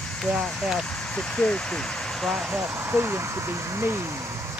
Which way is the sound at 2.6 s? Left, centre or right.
Right.